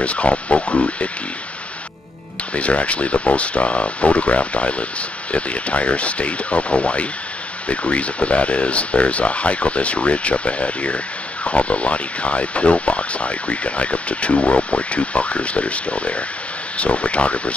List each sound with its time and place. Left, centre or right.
0.0 s speech: left
2.5 s speech: left